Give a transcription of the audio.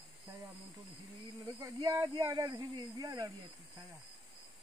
Saya muncul di sini, mereka dia ada di sini, dia ada lihat saya.